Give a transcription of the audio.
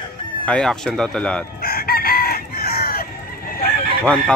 High action daw ito lahat. 1,000.